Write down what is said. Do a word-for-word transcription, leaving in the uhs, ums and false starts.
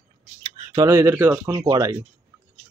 চলো এদেরকে ততক্ষণ করাই।